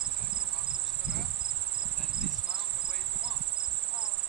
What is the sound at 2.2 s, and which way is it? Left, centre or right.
Insect, centre.